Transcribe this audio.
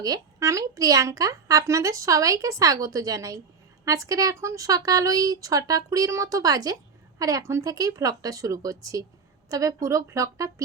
আমি প্রিয়াঙ্কা, আপনাদের সবাইকে স্বাগত জানাই। আজকের এখন সকাল ওই 6টা 20-র মতো বাজে, আর এখন থেকেই ভ্লগটা শুরু করছি। তবে পুরো ভ্লগটা।